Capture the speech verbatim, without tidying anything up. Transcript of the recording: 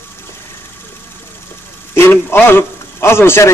Én az, azon szeretném,